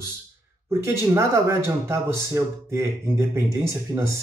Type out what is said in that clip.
Porque de nada vai adiantar você obter independência financeira.